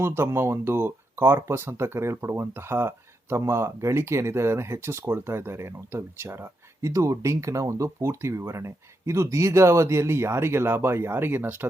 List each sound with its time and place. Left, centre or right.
0.0 s speech: right